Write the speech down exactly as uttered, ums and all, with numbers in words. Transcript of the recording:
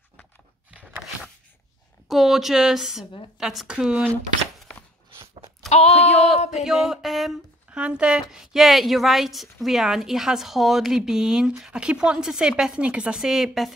Gorgeous. Love it. That's Coon. Oh, put your, put your um hand there. Yeah, you're right, Rianne. He has hardly been. I keep wanting to say Bethany because I say Bethany.